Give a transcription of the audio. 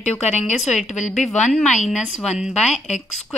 करेंगे, so it will be 1 minus 1 by x square.